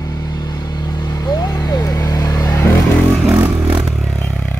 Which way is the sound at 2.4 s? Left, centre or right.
Left.